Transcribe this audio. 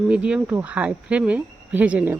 Medium to high ফ্লেমে ভেজে নেব।